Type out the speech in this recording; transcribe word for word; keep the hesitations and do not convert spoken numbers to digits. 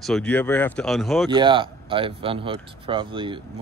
So do you ever have to unhook? Yeah, I've unhooked probably.